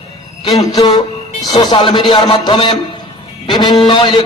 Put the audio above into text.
কিন্তু সোশ্যাল মিডিয়ার মাধ্যমে বিভিন্ন।